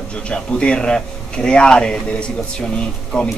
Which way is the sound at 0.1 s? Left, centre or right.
Centre.